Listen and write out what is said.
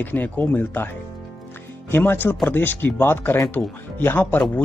देखने को मिलता है। हिमाचल प्रदेश की बात करें तो यहाँ पर।